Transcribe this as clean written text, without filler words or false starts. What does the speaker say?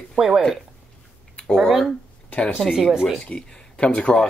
Wait, wait. Or Bourbon, Tennessee whiskey. Comes across.